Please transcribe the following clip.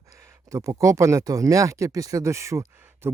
То покопане, то м'яке після дощу, то.